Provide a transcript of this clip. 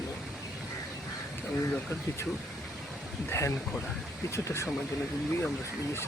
আমাদের দরকার কিছু ধ্যান করা, কিছুটা সময়ের জন্য যদি আমরা।